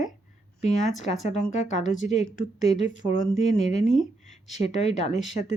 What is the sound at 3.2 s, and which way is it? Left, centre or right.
Speech, left.